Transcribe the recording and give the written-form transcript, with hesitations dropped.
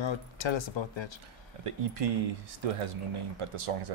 Out. Tell us about that. The EP still has no name, but the songs